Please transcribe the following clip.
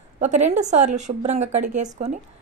ఒక 2 సార్లు శుభ్రంగా కడిగేసుకొని.